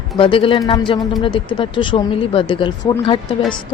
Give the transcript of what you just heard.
Birthday গার্লের নাম যেমন তোমরা দেখতে পাচ্ছ সৌমিলি, birthday girl phone ঘাঁটতে ব্যস্ত।